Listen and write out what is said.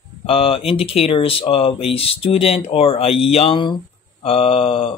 Indicators of a student or a young